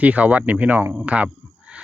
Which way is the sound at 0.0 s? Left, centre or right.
Right.